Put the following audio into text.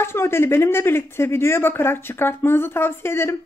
Modeli benimle birlikte videoya bakarak çıkartmanızı tavsiye ederim.